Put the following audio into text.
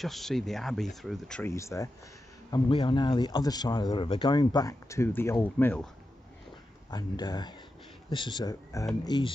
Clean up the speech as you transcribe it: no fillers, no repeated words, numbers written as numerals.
Just see the abbey through the trees there, and we are now the other side of the river, going back to the old mill. And this is an easy.